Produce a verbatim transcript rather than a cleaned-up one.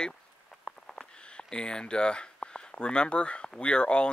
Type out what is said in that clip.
And uh, remember, we are all